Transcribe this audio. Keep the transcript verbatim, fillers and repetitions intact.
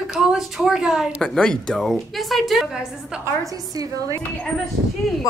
A college tour guide. No, you don't. Yes, I do. Guys, this is the R T C building, the M S G.